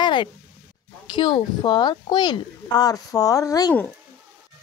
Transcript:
Parrot. Q for quill. R for ring.